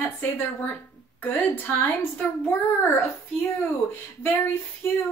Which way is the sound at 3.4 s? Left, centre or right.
Left.